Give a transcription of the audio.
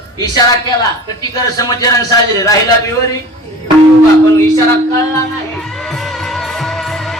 इशारा केला, कटीकर समचरण साजरे राहिला बिवरी, पण इशारा कळला नाही.